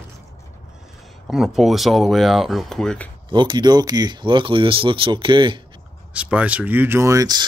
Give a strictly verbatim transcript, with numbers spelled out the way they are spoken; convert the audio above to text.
I'm gonna pull this all the way out real quick. Okie dokie, luckily this looks okay. Spicer U-joints.